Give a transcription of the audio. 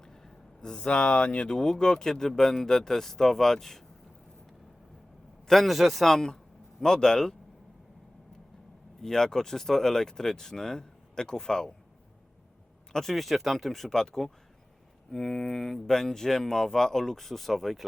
Za niedługo, kiedy będę testować tenże sam model jako czysto elektryczny EQV. Oczywiście w tamtym przypadku będzie mowa o luksusowej